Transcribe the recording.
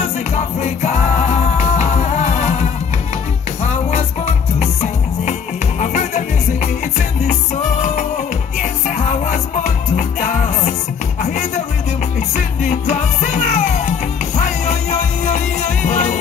Music Africa. I was born to sing. I feel the music, it's in the soul. Yes, I was born to dance. I hear the rhythm, it's in the drums. Sing out. Ay, ay, ay, ay, ay.